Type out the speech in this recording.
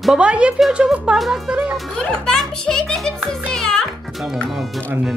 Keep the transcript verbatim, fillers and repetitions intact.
Baban yapıyor, çabuk bardaklara yap. Durun, ben bir şey dedim size ya. Tamam, al bu annen.